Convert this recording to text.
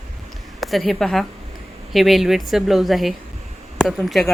तर हे पहा, हे वेल्वेटचं ब्लाऊज आहे. तर तुमच्या.